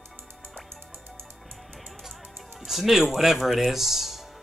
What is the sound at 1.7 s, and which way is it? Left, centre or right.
Music, centre.